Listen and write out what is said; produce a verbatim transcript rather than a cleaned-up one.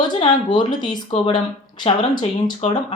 రోజున గోర్లు తీసుకోవడం, క్షవరం చేయించుకోవడం.